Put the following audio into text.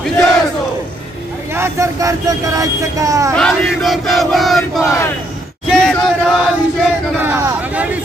या सरकारचं करायचं काय? खाली डोकं वर पाय. निषेध करा, निषेध करा. आघाडी.